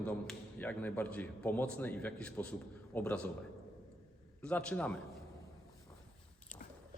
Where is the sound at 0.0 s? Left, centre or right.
Centre.